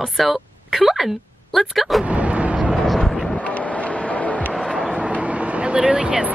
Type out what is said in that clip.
So come on, let's go. I literally can't see.